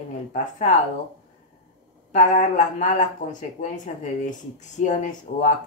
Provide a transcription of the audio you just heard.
En el pasado, pagar las malas consecuencias de decisiones o actos.